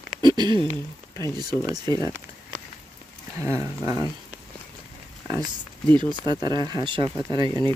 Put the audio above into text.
5 صبح از فعلا و از دیروز فتره، هر شب فتره، یعنی.